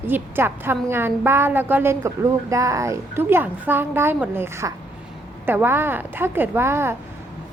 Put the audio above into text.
หยิบจับทำงานบ้านแล้วก็เล่นกับลูกได้ ทุกอย่างสร้างได้หมดเลยค่ะ แต่ว่าถ้าเกิดว่า